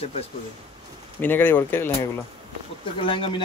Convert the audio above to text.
Price পড়বে। মিনাকারি ওয়ার্কের লেহেঙ্গাগুলো। প্রত্যেকটা লেহেঙ্গা।